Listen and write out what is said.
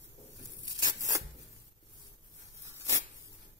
(no speech)